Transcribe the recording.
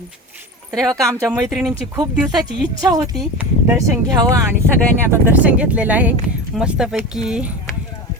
तर हे बघा, आमच्या मैत्रिणींची खूप दिवसाची इच्छा होती दर्शन घ्यावं आणि सगळ्यांनी आता दर्शन घेतलेलं आहे मस्तपैकी.